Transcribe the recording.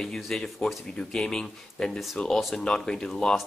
Usage, of course, if you do gaming, then this will also not going to last.